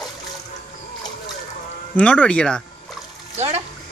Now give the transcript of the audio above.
ഇങ്ങോട്ട് പഠിക്കടാ.